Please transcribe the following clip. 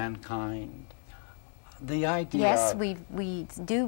Mankind. The idea. Yes, we do.